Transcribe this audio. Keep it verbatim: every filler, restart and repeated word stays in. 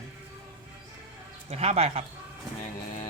เปิดห้าใบครับ แม่งเอ้